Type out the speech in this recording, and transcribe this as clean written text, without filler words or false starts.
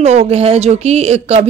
लोग हैं जो कि कभी।